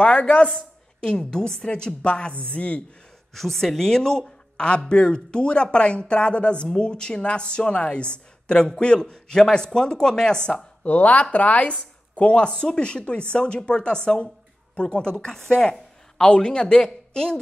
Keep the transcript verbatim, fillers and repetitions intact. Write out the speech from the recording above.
Vargas, indústria de base. Juscelino, abertura para a entrada das multinacionais. Tranquilo? Já, mas quando começa? Lá atrás, com a substituição de importação por conta do café. Aulinha de